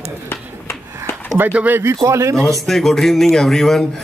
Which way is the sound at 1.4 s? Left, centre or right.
Right.